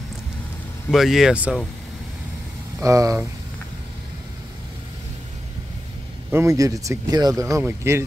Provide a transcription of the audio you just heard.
But yeah, so I'm gonna get it together. I'm gonna get it.